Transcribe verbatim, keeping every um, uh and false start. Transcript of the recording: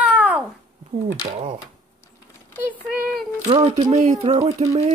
Ooh, ball. Hey, friend. Throw it to me, throw it to me.